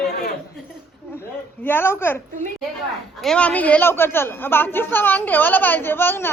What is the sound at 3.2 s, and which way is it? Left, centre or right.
A woman's voice, centre.